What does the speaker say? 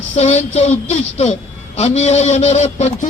सह्यांचं उद्दिष्ट आम्ही या येणाऱ्या 25.